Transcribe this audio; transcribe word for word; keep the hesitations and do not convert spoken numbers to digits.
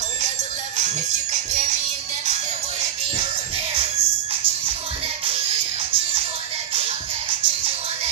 Whole nother level. If you compare me and them, there wouldn't be no comparing. Juju on that beat, Juju on that beat, Juju on that.